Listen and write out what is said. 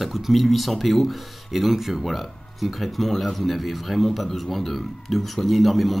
Ça coûte 1800 PO et donc voilà, concrètement là vous n'avez vraiment pas besoin de vous soigner énormément.